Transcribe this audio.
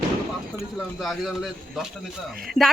5টা নিয়েছিলাম তো, আগে জানলে 10টা নিতাম।